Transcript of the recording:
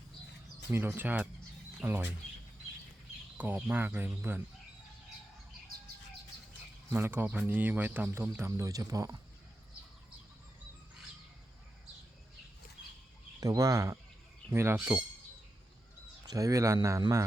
มีรสชาติอร่อย กรอบมากเลยเพื่อนๆมะละกอพันธุ์นี้ไว้ตำส้มตำโดยเฉพาะ แต่ว่าเวลาสุกใช้เวลานานมาก